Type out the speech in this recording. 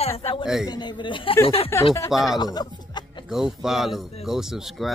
Yes, I wouldn't have been able to. Go follow. Go follow. Go subscribe.